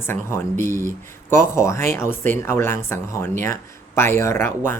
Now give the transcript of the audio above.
สังหรณ์ดี ก็ขอให้เอาเซนส์เอาลางสังหรณ์เนี้ยไประวัง